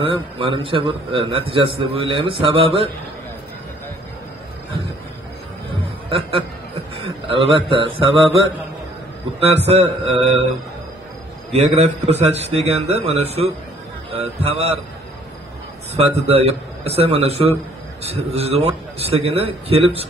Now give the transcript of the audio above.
Manimcha bir natijasi deb o'ylaymiz. Sababi albatta, sababi bu narsa geografik ko'rsatkich deganda mana shu tovar sifatida esa mana shu G'ijduvon shashligini kelib.